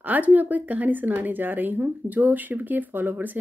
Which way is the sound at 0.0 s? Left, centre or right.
Right.